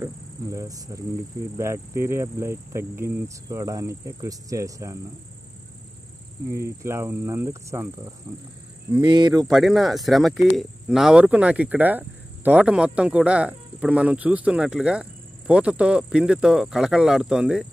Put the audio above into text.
లేదు సార్, ఇంక bacteria blight తగ్గించుకోవడానికే కృషి చేశాను. ఇట్లా ఉన్నందుకు సంతోషం. మీరు పడిన శ్రమకి నా వరకు నాకు ఇక్కడ తోట మొత్తం కూడా ఇప్పుడు మనం చూస్తున్నట్లుగా పూతతో పిందెతో కళకళలాడుతోంది.